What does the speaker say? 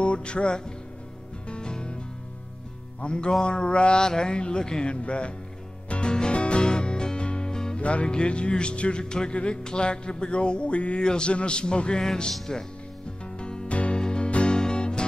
Track. I'm gonna ride, I ain't looking back. Gotta get used to the clickety-clack, the big old wheels in a smoking stack.